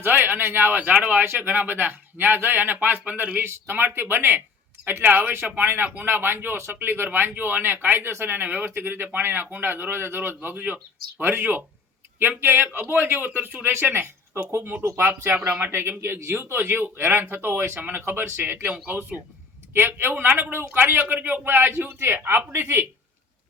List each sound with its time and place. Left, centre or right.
0.0 s a man's voice: right
3.4 s a man's voice: right
11.2 s a man's voice: right
20.0 s a man's voice: right
21.2 s a man's voice: right